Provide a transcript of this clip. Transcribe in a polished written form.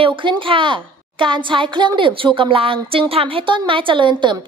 ร็วขึ้นค่ะ การใช้เครื่องดื่มชูกำลังจึงทำให้ต้นไม้เจริญเติบ